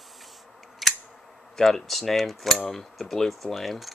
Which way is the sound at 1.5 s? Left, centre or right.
Centre.